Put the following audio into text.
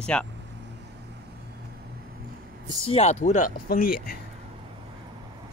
下西雅图的枫叶。